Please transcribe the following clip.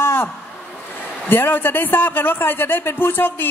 บ เดี๋ยวเราจะได้ทราบกันว่าใครจะได้เป็นผู้โชคดี